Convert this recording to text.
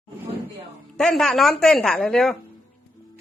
เต้นเถอะนอนเต้นเถอะเร็วๆ